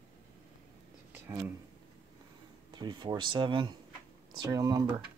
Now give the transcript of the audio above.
10347 serial number.